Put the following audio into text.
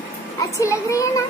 अच्छी लग रही है ना?